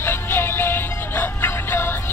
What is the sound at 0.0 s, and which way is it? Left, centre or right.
Music, left.